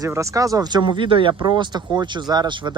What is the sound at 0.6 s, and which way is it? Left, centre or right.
Speech, right.